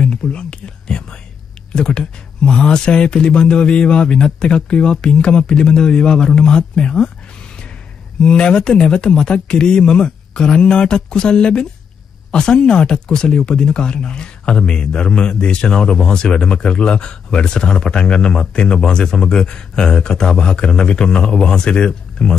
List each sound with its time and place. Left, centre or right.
0.0 s whispering: centre
1.8 s speech: centre
8.2 s speech: centre